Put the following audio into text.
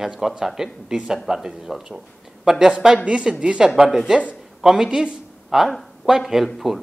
Has got certain disadvantages also. But despite these disadvantages, committees are quite helpful.